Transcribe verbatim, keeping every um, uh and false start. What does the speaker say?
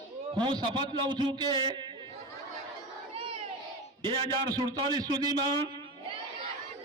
હું શપથ લઉં છું કે બે હજાર સુડતાલીસ સુધીમાં.